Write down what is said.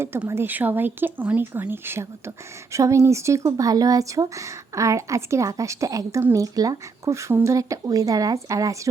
তোমাদের সবাইকে অনেক অনেক স্বাগত। সবাই নিশ্চয়ই খুব ভালো আছো। আর আজকের আকাশটা একদম মেঘলা, খুব সুন্দর একটা ওয়েদার আজ। আর আজ।